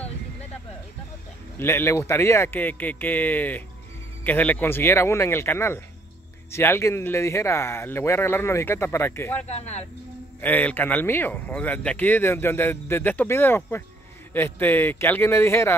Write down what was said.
Bicicleta, pero ahorita no tengo. ¿Le gustaría que se le consiguiera una en el canal? Si alguien le dijera, le voy a regalar una bicicleta para que... ¿Cuál canal? El canal mío, o sea, de aquí, de estos videos, pues, que alguien le dijera,